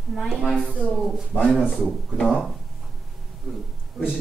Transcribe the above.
마이너스 5. 마이너스 5. 그 다음 끝. 끝이죠.